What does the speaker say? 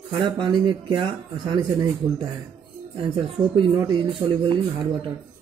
खारा पानी में क्या आसानी से नहीं घुलता है? Answer, soap is not easily soluble in hard water.